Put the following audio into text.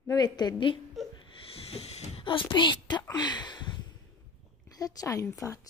Dov'è Teddy? Aspetta. Cosa c'hai in faccia?